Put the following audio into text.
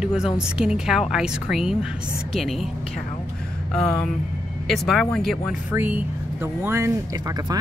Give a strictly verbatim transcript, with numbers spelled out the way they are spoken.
Do his own Skinny Cow ice cream. Skinny Cow. Um, it's buy one, get one free. The one, if I could find.